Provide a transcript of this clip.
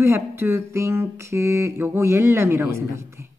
You have to think 요거 옐럼이라고 생각이 돼.